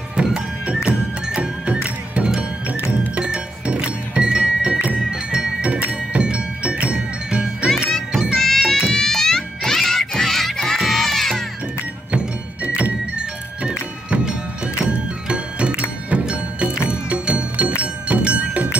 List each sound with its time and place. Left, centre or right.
0.1 s music: centre
1.7 s music: right; by 5.7 s centre
5.7 s music: right
7.2 s music: centre
7.6 s music: centre
12.6 s music: right